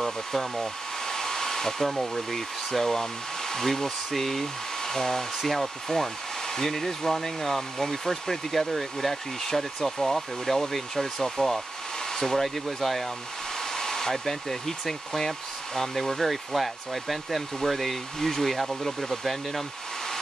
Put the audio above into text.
Of a thermal relief. So we will see how it performs. The unit is running. When we first put it together, it would actually shut itself off. It would elevate and shut itself off. So what I did was I bent the heatsink clamps. They were very flat, so I bent them to where they usually have a little bit of a bend in them.